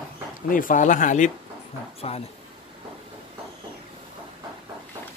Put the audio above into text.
นี่ฝาละ 5 ลิตร ฝานี่